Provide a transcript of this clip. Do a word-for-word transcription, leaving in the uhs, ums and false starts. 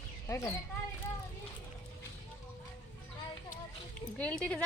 काय का? गेलती.